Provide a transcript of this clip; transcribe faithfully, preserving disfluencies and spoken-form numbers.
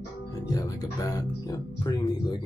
And yeah, like a bat. Yeah, pretty neat looking.